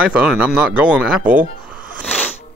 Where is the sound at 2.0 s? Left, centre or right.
Centre.